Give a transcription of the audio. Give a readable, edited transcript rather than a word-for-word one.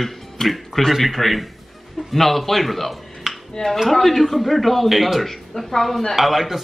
3. Krispy Kreme. No, the flavor though. Yeah. How did you compare to all the others? The problem that I like the